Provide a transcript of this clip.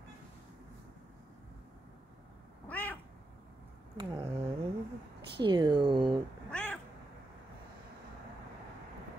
Oh, cute.